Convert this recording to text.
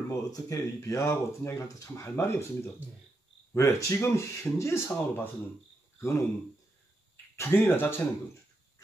뭐 어떻게 비하하고 어떤 이야기를 할 때 참 할 말이 없습니다. 왜? 지금 현재 상황으로 봐서는 그거는 투견이라는 자체는.